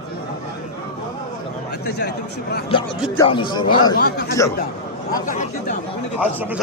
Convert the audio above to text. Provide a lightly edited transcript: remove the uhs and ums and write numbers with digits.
انت جاي تمشي براحتك. لا قدامي يصير. ماكو أحد قدامك، ماكو أحد قدامك. هسه.